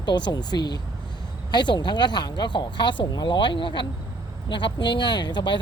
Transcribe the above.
โตส่งฟรี ให้ส่งทั้งกระถางก็ขอค่าส่งมา100แล้วกัน นะครับ ง่ายๆสบาย